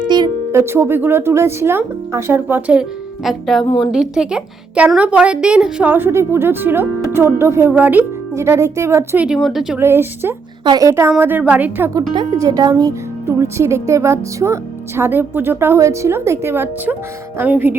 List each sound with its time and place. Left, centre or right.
0.5 s speech: right
2.6 s a woman's voice: centre
3.2 s speech: centre
3.8 s a woman's voice: centre
5.8 s speech: right
7.7 s speech: right
8.4 s speech: right
9.1 s a woman's voice: centre
9.4 s speech: centre
9.7 s speech: right
11.2 s speech: right
11.9 s speech: right
12.4 s speech: right
13.2 s speech: right